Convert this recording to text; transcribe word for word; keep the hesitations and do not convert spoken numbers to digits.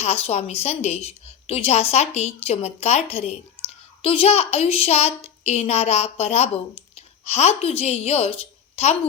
हा स्वामी संदेश तुझ्यासाठी चमत्कार ठरेल. तुझ्या आयुष्यात येणारा पराभव हा तुझे यश थांबवू.